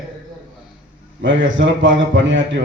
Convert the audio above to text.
மிக சிறப்பாக பணியாற்றி.